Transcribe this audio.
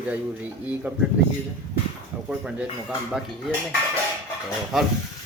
આવ્યું છે એ કમ્પ્લીટ થઈ ગયું છે. હવે કોઈ પણ જાતનું કામ બાકી છે નહીં. તો હાલ.